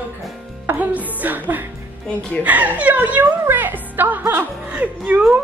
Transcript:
Okay. I'm sorry. Thank you. Yo, you ran, stop. You